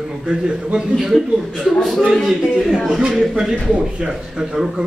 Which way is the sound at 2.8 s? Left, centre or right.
Centre.